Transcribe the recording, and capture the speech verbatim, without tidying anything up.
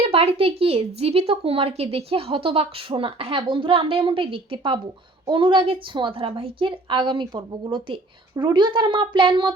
বাড়িতে গিয়ে জীবিত কুমারকে দেখে হতবাক সোনা। হ্যাঁ বন্ধুরা, আমরা এমনটাই দেখতে পাবো অনুরাগের ছোঁয়া ধারাবাহিকের আগামী পর্বগুলোতে। রুডিও তার মা প্ল্যান মতো।